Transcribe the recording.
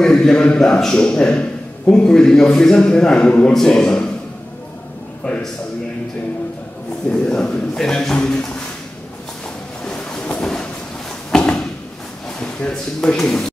Che richiama il braccio, Comunque vedi, mi offre sempre un angolo, qualcosa. Sì. Poi c'è stato sicuramente un attacco. Sì, esatto. Energia. Che cazzo il bacino.